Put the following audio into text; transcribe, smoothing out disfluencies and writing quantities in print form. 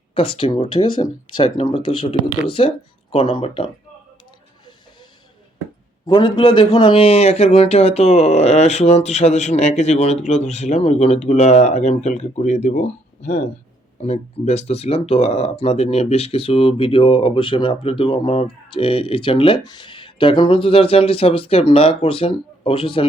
Casting board, ঠিক আছে? 60 নম্বর তাহলে সঠিক উত্তর হচ্ছে ক নম্বরটা। গণিতগুলো দেখুন, আমি একের গণিতে হয়তো শুধুমাত্র সাজেশন একে যে গণিতগুলো ধরছিলাম ওই গণিতগুলো আগামীকালকে করিয়ে দেবো। হ্যাঁ, অনেক ব্যস্ত ছিলাম, তো আপনাদের নিয়ে বেশ কিছু ভিডিও অবশ্যই আমি আপলোড দেবো আমার এই চ্যানেলে। তো এখন পর্যন্ত যারা চ্যানেলটি সাবস্ক্রাইব না করছেন অবশ্যই চ্যানেল।